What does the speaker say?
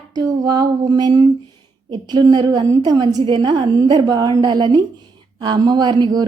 To wow women. ఎట్లున్నారు? అంత మంచిదేనా? అందరు బాగుండాలని ఆ అమ్మవారిని.